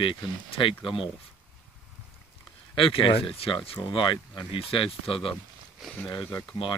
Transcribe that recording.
And take them off. Okay, says Churchill, right. And he says to the commanding